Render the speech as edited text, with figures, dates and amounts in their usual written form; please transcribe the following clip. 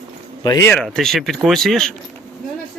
Багіра, ти ще підкусуєш?